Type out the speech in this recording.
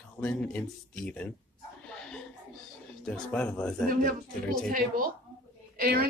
Colin and Steven. There's five of us at the dinner table. Aaron.